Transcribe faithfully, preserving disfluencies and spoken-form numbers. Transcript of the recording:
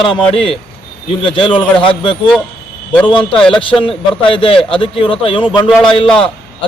ಮಾಡಿ ಇವ್ರಿಗೆ ಜೈಲು ಒಳಗಡೆ ಹಾಕಬೇಕು. ಬರುವಂಥ ಎಲೆಕ್ಷನ್ ಬರ್ತಾ ಇದೆ, ಅದಕ್ಕೆ ಇವ್ರ ಹತ್ರ ಏನೂ ಬಂಡವಾಳ ಇಲ್ಲ.